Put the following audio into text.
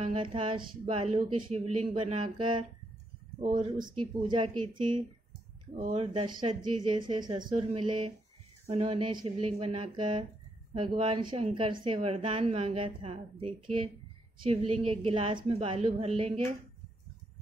मांगा था, बालू के शिवलिंग बनाकर और उसकी पूजा की थी। और दशरथ जी जैसे ससुर मिले, उन्होंने शिवलिंग बनाकर भगवान शंकर से वरदान मांगा था। देखिए शिवलिंग एक गिलास में बालू भर लेंगे।